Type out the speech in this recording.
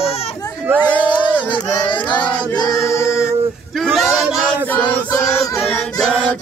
Le réveil a lieu, toutes les nations se.